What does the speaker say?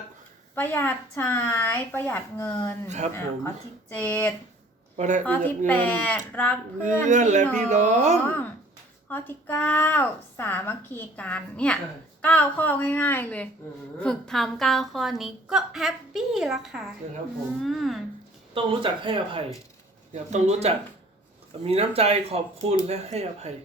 ประหยัดใช้ประหยัดเงิน ครับผม ข้อที่7 ประ ข้อที่ 8รักเพื่อน เพื่อนและพี่น้อง ข้อที่9สามัคคีกันเนี่ย ใช่ 9ข้อง่ายๆเลย ฝึกทำ9ข้อนี้ก็ happy ละค่ะ นะครับผม ต้องรู้จักให้อภัยนะครับต้องรู้จักมีน้ำใจขอบคุณและให้อภัย